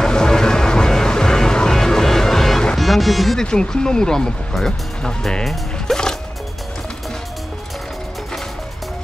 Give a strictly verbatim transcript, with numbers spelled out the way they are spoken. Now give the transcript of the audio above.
이 상태에서 헤드 좀 큰 놈으로 한번 볼까요? 아, 네.